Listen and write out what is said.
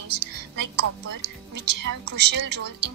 Like copper, which have crucial role in.